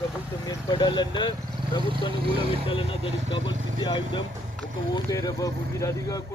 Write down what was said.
ప్రభుత్వం ఏర్పడాలన్నా, ప్రభుత్వాన్ని కూలబెట్టాలన్నా దానికి కావాల్సింది ఆయుధం ఒక ఓటేరా బాబు. మీరు అది కాకుండా.